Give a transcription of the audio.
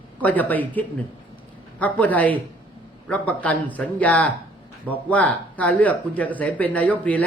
ก็จะไปอีกทิศหนึ่ง พรรคเพื่อไทย รับประกันสัญญาบอกว่าถ้าเลือกคุณชัยเกษมเป็นนายกรัฐมนตรี